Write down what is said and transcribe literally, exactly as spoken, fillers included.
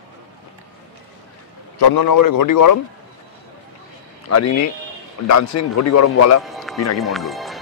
চন্দননগরে ঘটি গরম, আর ইনি ডান্সিং ঘটি গরমওয়ালা পিনাকি মণ্ডল।